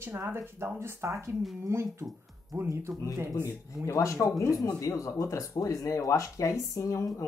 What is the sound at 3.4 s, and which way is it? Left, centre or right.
Speech, left.